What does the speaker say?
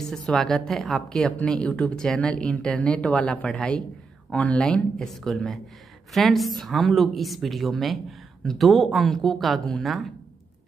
से स्वागत है आपके अपने YouTube channel internet वाला पढ़ाई ऑनलाइन स्कूल में। फ्रेंड्स, हम लोग इस वीडियो में दो अंकों का गुना।